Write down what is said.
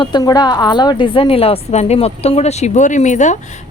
మొత్తం కూడా all over design ఇలా వస్తుందండి. మొత్తం కూడా షిబోరి మీద.